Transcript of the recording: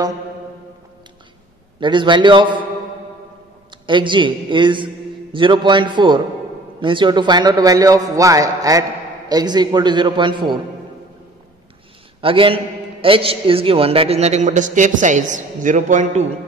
That is value of xg is 0.4, means you have to find out the value of y at x equal to 0.4. Again h is given, that is nothing but the step size 0.2.